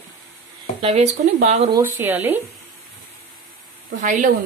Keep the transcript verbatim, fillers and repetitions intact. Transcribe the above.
ఇలా వేసుకుని బాగా రోస్ట్ చేయాలి. ఇప్పుడు హైలో ఉంది.